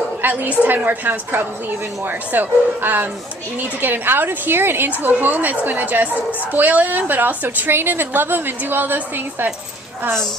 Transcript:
At least 10 more pounds, probably even more. So we need to get him out of here and into a home that's going to just spoil him, but also train him and love him and do all those things that